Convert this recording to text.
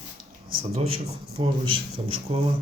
Садочок поруч, там школа.